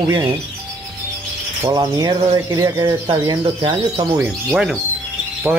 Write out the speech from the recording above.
Muy bien, ¿eh? Por la mierda de cría que está viendo este año está muy bien. Bueno, pues.